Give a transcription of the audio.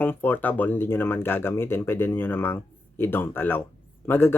Comfortable, hindi nyo naman gagamitin, pwede nyo namang i-don't allow.